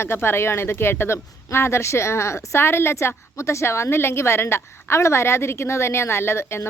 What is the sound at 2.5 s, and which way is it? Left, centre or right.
A woman's voice, left.